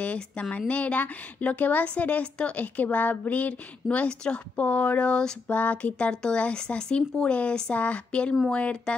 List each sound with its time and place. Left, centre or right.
0.0 s speech: left